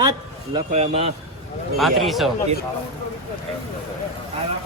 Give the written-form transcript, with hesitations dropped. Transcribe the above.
લખો એમાં. 3500.